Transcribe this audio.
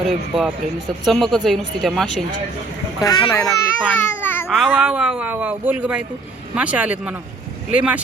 अरे बापरे, नुसतं चमकच आहे नुसती त्या माशांची. काय हलायला लागले पाणी. आव आव आव आव आव, बोल ग बाई तू. मासे आलेत म्हणा, लय मासे.